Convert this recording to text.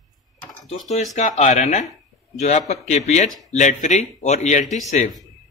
दोस्तों इसका आयरन है जो है आपका KPH, lead free और ELT safe.